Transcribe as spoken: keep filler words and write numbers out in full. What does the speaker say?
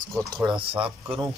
इसको थोड़ा साफ करूं।